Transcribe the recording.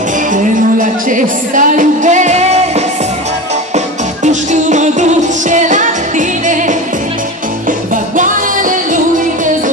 Trenul acesta iubesc, atunci când mă duce la tine, vagoanele lui.